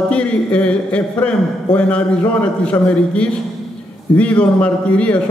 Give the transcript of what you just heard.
Πατήρ Εφραίμ ο εν Αριζόνα της Αμερικής, δίδων μαρτυρίας.